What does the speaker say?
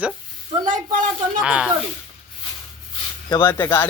तो लय पळतो, नको सोडू. तेव्हा त्या गाडी.